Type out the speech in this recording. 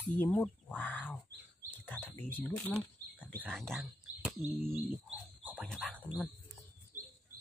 Imut. Wow. Kita taruh di sini dulu teman-teman. Taruh di keranjang. Ih, kok banyak banget teman-teman.